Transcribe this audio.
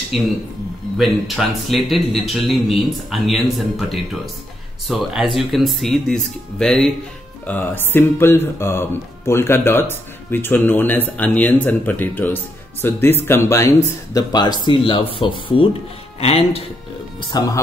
When translated, literally means onions and potatoes. So as you can see, these very simple polka dots, which were known as onions and potatoes. So this combines the Parsi love for food and somehow.